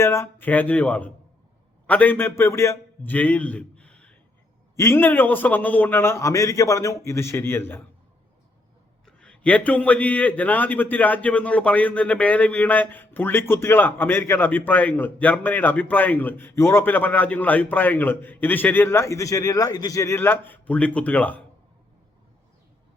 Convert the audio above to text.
കേജ്രിവാൾ. അദ്ദേഹം ഇപ്പം എവിടെയാ? ജയിലിൽ. ഇങ്ങനൊരു അവസ്ഥ വന്നതുകൊണ്ടാണ് അമേരിക്ക പറഞ്ഞു ഇത് ശരിയല്ല. ഏറ്റവും വലിയ ജനാധിപത്യ രാജ്യം എന്നുള്ള പറയുന്നതിന്റെ മേലെ വീണ പുള്ളിക്കുത്തുകളാണ് അമേരിക്കയുടെ അഭിപ്രായങ്ങൾ, ജർമ്മനിയുടെ അഭിപ്രായങ്ങൾ, യൂറോപ്പിലെ പല രാജ്യങ്ങളുടെ അഭിപ്രായങ്ങൾ. ഇത് ശരിയല്ല, ഇത് ശരിയല്ല, ഇത് ശരിയല്ല, പുള്ളിക്കുത്തുകളാണ്.